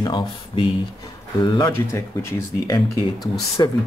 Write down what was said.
Of the Logitech, which is the MK270.